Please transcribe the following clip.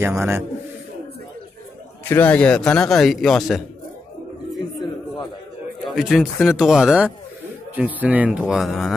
Mana. Kuragi qanaqa yoshi? Uchinchisini tug'adi. Uchinchisini tug'adi. Uchinchisini endi tug'adi mana.